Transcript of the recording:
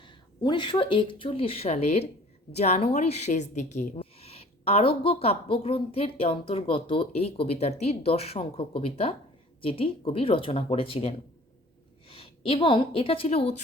1941 সালের জানুয়ারির শেষ দিকে আরোগ্য কাব্যগ্রন্থের অন্তর্গত এই কবিতাটি 10 সংখ্যক কবিতা, যেটি কবি রচনা করেছিলেন এবং এটা ছিল।